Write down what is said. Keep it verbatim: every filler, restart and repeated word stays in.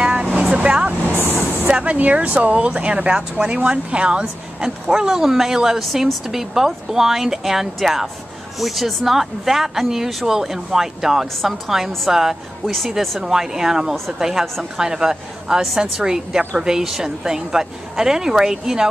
And he's about seven years old and about twenty-one pounds. And poor little Maylo seems to be both blind and deaf, which is not that unusual in white dogs. Sometimes uh, we see this in white animals, that they have some kind of a, a sensory deprivation thing. But at any rate, you know,